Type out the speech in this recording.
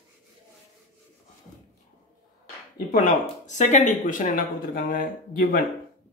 இப்போ நான் second equation என்ன கொடுத்துருக்காங்க? கிவன்.